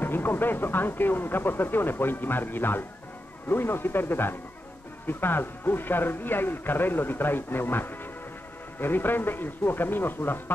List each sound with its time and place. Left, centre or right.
0.0 s speech: left